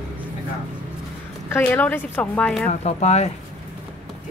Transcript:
คาเงโร่ได้12ใบครับ ต่อไป